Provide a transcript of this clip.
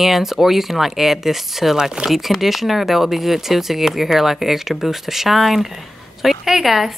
Or you can like add this to like the deep conditioner. That would be good too, to give your hair like an extra boost of shine. Okay. So hey guys,